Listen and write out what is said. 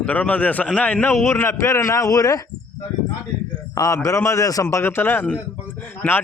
பிரம்மதேசம். என்ன ஊருண்ணா? பேர் என்ன ஊர்? பிரம்மதேசம் பக்கத்தில்.